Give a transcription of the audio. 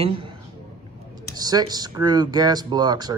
Set screw gas blocks are